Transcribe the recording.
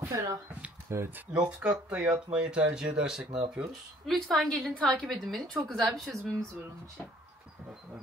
Ferah. Evet. Loft katta yatmayı tercih edersek ne yapıyoruz? Lütfen gelin takip edin beni. Çok güzel bir çözümümüz var onun için.